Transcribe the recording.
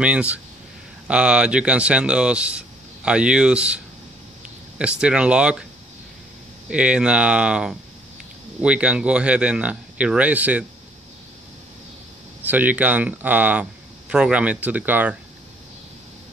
Means you can send us a used steering lock, and we can go ahead and erase it so you can program it to the car.